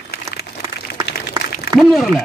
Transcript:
முன் வரல.